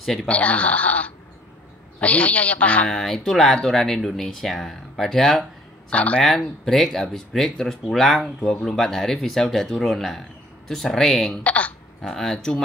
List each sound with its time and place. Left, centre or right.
0.0 s speech: centre
0.3 s a man's voice: left
2.9 s speech: centre
5.9 s a man's voice: left
6.2 s speech: centre
11.4 s a man's voice: left
12.0 s speech: centre